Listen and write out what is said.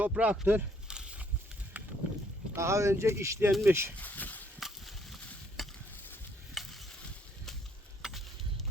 Topraktır. Daha önce işlenmiş.